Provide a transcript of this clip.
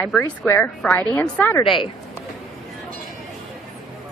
Library Square Friday and Saturday.